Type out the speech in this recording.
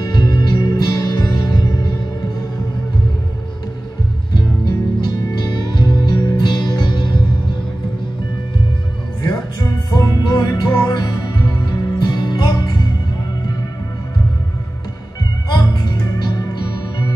Un viaggio in fondo ai tuoi occhi, occhi.